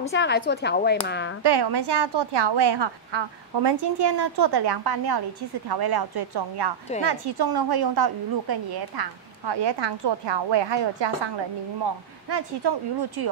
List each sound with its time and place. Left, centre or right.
0.0 s speech: left
1.4 s a woman's voice: right